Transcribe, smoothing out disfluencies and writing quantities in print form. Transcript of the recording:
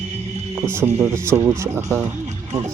খুব সুন্দর সবুজ আঁকা।